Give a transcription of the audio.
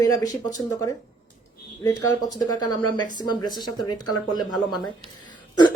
মেয়েরা বেশি পছন্দ করে, রেড কালার পছন্দ করে, কারণ আমরা ম্যাক্সিমাম ড্রেসের সাথে রেড কালার পরলে ভালো মানায়।